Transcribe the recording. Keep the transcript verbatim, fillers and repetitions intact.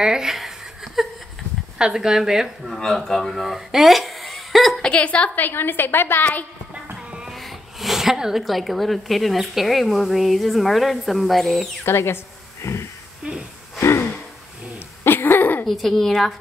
How's it going, babe? Not coming off. Okay, Sophie, you wanna say bye-bye? Bye-bye. You kinda look like a little kid in a scary movie. You just murdered somebody. Go like this. You taking it off?